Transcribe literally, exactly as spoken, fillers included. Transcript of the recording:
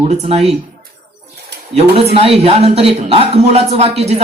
एवढंच नाही, एवढंच नाही, ह्यानंतर एक लाख मोलाचं वाक्य.